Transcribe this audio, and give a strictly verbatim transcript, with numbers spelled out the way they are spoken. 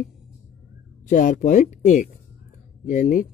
चार पॉइंट एक, यानी।